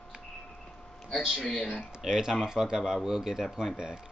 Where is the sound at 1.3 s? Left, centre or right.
Left.